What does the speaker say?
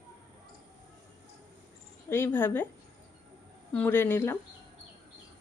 এইভাবে মুড়ে নিলাম।